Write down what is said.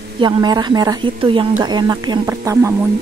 Yang merah-merah itu yang gak enak yang pertama muncul.